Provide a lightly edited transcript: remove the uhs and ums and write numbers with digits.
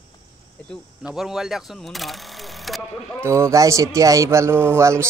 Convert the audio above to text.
এইটো নৱৰ মোবাইল দিয়কচোন, মোৰ নহয়। তো গাইছ, এতিয়া আহি পালোঁ শুৱালকুছি।